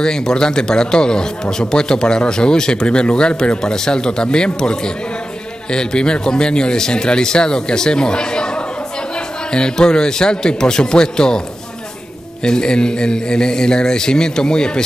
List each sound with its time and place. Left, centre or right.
0.0 s speech: centre
12.4 s speech: centre